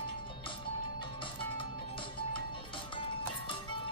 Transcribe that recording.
(no speech)